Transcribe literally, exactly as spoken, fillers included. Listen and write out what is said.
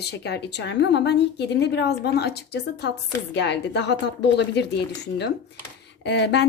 Şeker içermiyor ama ben ilk yediğimde biraz bana açıkçası tatsız geldi. Daha tatlı olabilir diye düşündüm. Ee, ben